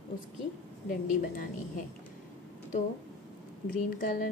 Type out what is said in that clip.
उसकी डंडी बनानी है। तो ग्रीन कलर।